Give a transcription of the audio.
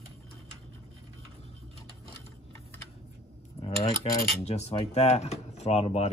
All right, guys, and just like that, throttle body.